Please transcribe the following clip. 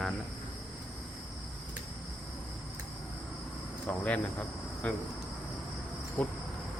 านแล้ว สองแล่นนะครับตั้ง พุธ